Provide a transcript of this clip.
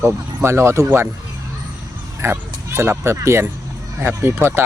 ก็มารอทุกวัน นะครับสลับเปลี่ยนนะครับมีพ่อตา